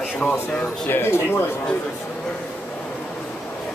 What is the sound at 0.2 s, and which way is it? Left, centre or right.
Speech, left.